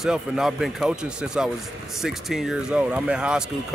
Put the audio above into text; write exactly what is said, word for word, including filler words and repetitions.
And I've been coaching since I was sixteen years old. I'm in high school.